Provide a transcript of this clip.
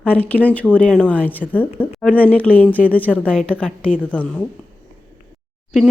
1/2 kilo ചൂരയാണ് വാങ്ങിച്ചത്. അവർ തന്നെ clean ചെയ്ത് ചെറുതായിട്ട് കട്ട് ചെയ്ത് തന്നു. പിന്നെ.